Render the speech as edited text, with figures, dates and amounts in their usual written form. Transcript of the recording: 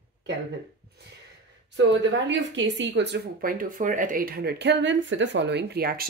Kelvin. So the value of Kc equals to 4.24 at 800 Kelvin for the following reaction.